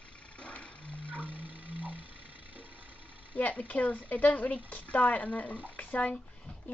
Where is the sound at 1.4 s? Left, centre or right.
Right.